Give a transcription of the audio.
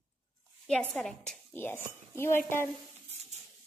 Yes, correct. Yes, your turn.